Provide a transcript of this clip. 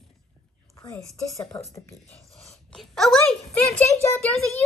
What is this supposed to be? Oh wait, Fantasia, there's a